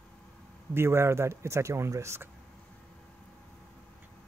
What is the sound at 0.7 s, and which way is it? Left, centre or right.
Speech, right.